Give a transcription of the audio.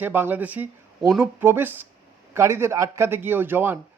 বাংলাদেশি অনুপ্রবেশকারীদের আটকাতে গিয়ে ওই জওয়ান।